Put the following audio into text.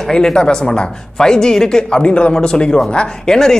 ஹைலைட்டாக பேச மாட்டாங்க. 5G இருக்கு அப்படின்றத மட்டும் சொல்லிக்கிடுவாங்க. என்ன?